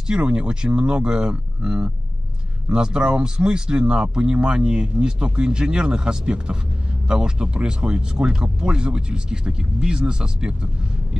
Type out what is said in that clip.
Тестирование очень много на здравом смысле, на понимании не столько инженерных аспектов того, что происходит, сколько пользовательских таких бизнес-аспектов. И